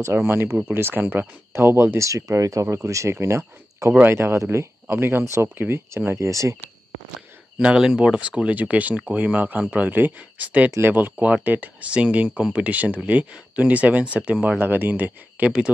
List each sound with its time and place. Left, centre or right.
0.1 s speech: right
1.5 s speech: right
2.0 s speech: right
2.6 s speech: right
5.2 s speech: right
6.1 s speech: right
7.5 s speech: centre